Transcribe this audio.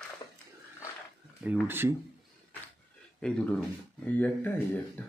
এই উঠছি, এই দুটো রুম, এই একটা এই একটা।